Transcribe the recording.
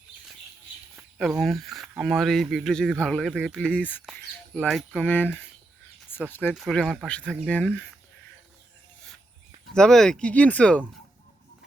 এবং আমার এই ভিডিও যদি ভালো লাগে থাকে, please like, comment, subscribe করে আমার পাশে থাকবেন। যাবে কি কিনছো?